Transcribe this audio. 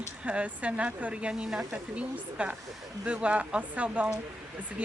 Senator Janina Fetlińska była osobą z